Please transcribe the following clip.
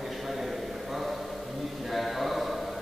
És megértitek azt, hogy mit jelent az,